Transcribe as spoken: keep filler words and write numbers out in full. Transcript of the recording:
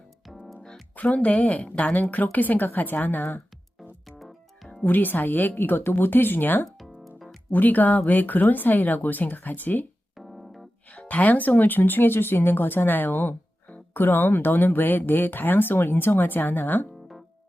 그런데 나는 그렇게 생각하지 않아. 우리 사이에 이것도 못 해주냐? 우리가 왜 그런 사이라고 생각하지? 다양성을 존중해줄 수 있는 거잖아요. 그럼 너는 왜 내 다양성을 인정하지 않아?